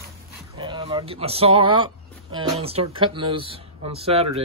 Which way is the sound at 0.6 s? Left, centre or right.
Centre.